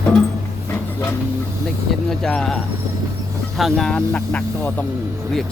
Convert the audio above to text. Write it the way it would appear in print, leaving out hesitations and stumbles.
ส่วน Next Gen ก็จะ ถ้างานหนักๆก็ต้องเรียก